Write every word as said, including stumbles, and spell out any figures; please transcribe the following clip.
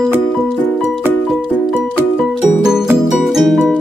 (no speech)